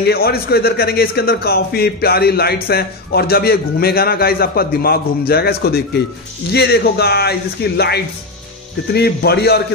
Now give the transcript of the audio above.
और इसको इधर करेंगे, इसके अंदर काफी प्यारी लाइट्स हैं और जब ये घूमेगा ना गाइस आपका दिमाग घूम जाएगा इसको देख के। ये देखो गाइस इसकी लाइट्स कितनी बड़ी और।